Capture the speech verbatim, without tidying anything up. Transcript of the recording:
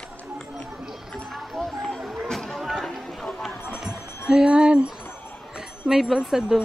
Ayan. May balsa doon.